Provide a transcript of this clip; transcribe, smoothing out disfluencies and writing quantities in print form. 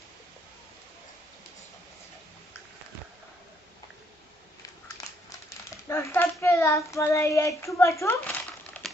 Następny raz poleję Chupa Chups.